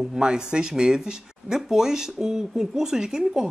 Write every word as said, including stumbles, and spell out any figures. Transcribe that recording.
Mais seis meses. Depois, o concurso de Química.